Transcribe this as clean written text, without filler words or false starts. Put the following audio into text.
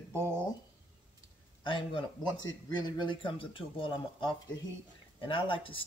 Boil. I am gonna, once it really, really comes up to a boil, I'm gonna off the heat, and I like to